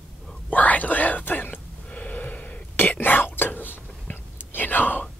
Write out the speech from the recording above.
Where I live and getting out, you know.